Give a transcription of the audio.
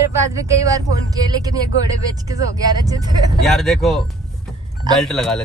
मेरे पास भी कई बार फोन किए, लेकिन ये घोड़े बेच के सो गया रचित। यार देखो बेल्ट लगा ले।